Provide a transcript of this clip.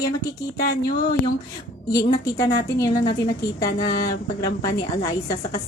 Yan, makikita nyo yung nakita natin, yun lang natin nakita na pagrampa ni Eliza sa.